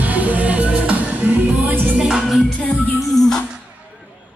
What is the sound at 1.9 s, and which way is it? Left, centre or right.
Music, centre.